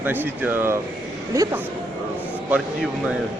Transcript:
Носить Летом? Спортивные.